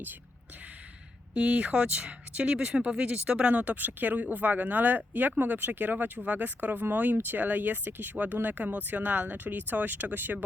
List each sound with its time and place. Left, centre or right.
1.4 s speech: centre